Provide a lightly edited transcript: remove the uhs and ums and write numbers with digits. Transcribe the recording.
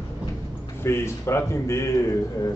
Fez para atender.